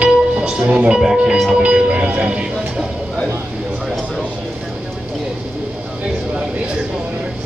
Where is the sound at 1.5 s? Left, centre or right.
Centre.